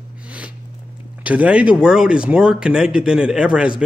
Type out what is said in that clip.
Today, the world is more connected than it ever has been.